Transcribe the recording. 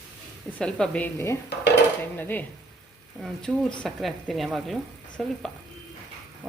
ಇದು ಸ್ವಲ್ಪ ಬೇಯಲಿ. ಟೈಮ್ನಲ್ಲಿ ಚೂರು ಸಕ್ಕರೆ ಹಾಕ್ತೀನಿ ಯಾವಾಗಲೂ ಸ್ವಲ್ಪ.